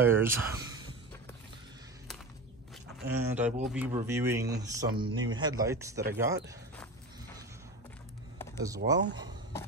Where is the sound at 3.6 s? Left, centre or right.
Centre.